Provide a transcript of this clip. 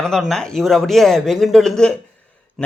இறந்தோடனே இவர் அப்படியே வெகுண்டெழுந்து.